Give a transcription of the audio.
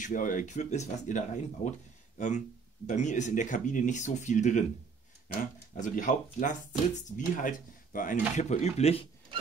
Schwer euer Equip ist, was ihr da reinbaut. Bei mir ist in der Kabine nicht so viel drin. Ja, also die Hauptlast sitzt, wie halt bei einem Kipper üblich,